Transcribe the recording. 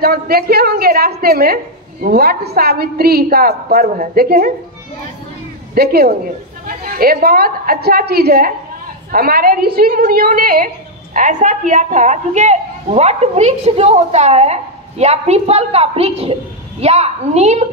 देखे होंगे रास्ते में वट सावित्री का पर्व है, देखे हैं? देखे होंगे। ये बहुत अच्छा चीज है। हमारे ऋषि मुनियों ने ऐसा किया था, क्योंकि वट वृक्ष जो होता है या पीपल का वृक्ष या नीम।